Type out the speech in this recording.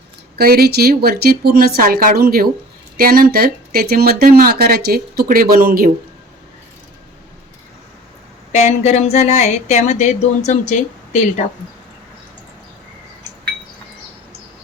कैरीची वरची पूर्ण साल काढून घेऊ. त्यानंतर त्याचे मध्यम आकाराचे तुकडे बनवून घेऊ. पॅन गरम झाला आहे, त्यामध्ये 2 चमचे तेल टाकू.